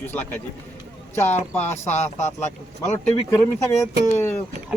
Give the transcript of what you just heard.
लाखाची, 4, 5, 6, 7 लाख. मला वाटतं विक्रमी सगळ्यात.